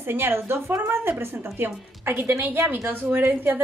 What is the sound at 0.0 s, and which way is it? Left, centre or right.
A woman's voice, right.